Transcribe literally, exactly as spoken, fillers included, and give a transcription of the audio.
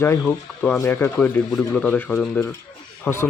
যাই হোক, তো আমি এক এক করে ডেড বডিগুলো তাদের স্বজনদের হস্তান্তর।